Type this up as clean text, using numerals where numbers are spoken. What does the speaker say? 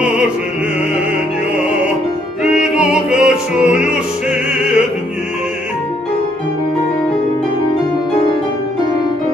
Сожаления, веду кочующие дни.